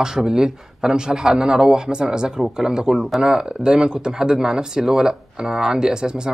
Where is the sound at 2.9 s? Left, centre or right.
Centre.